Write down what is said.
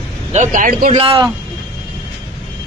Low, card ಕೊಡ್ಲಾ?